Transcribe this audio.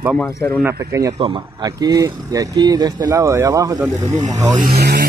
Vamos a hacer una pequeña toma. Aquí y aquí, de este lado de allá abajo, es donde venimos ahorita.